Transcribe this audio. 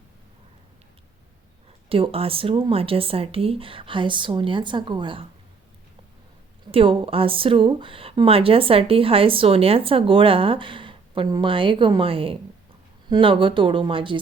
त्यो आसरू माझ्यासाठी हाय सोन्याचा गोळा. त्यो आसरू माझ्यासाठी हाय सोन्याचा गोळा, पण माये ग माये, नग तोडू माझी.